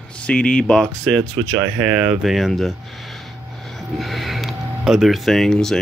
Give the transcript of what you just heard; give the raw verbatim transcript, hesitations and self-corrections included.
C D box sets, which I have, and uh, other things.